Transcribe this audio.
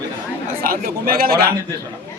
কড়া নির্দেশনা।